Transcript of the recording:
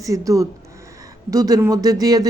দুধ, দুধের মধ্যে দিয়ে।